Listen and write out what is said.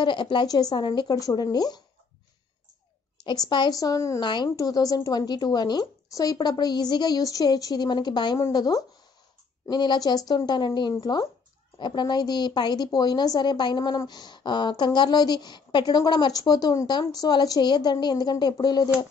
Apply చేశానండి. ఇక్కడ చూడండి, ఎక్స్పైర్స్ ఆన్ 9/2022 అని. సో ఇప్పుడు అప్పుడు ఈజీగా యూస్ చేయొచ్చు, ఇది మనకి భయం ఉండదు. నేను ఇలా చేస్తూ ఉంటానండి ఇంట్లో. ఎప్పుడన్నా ఇది పైది పోయినా సరే పైన మనం కంగారులో ఇది పెట్టడం కూడా మర్చిపోతూ ఉంటాం. సో అలా చేయొద్దండి, ఎందుకంటే ఎప్పుడు ఇది.